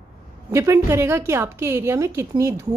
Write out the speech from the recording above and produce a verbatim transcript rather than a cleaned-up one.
Depend करेगा कि आपके एरिया में कितनी धूप।